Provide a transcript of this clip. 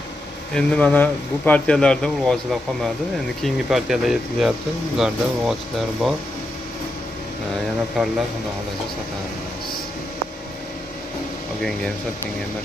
Endi mana bu partiyalarda urg'ochilar qolmadi. Endi keyingi partiyalar yetilyapti. Ularda urg'ochilar bor. Yana parlab xudo xohlasa sotamiz. Olganga ham, sotganga ham.